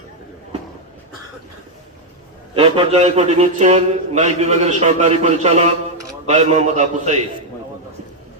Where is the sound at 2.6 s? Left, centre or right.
Right.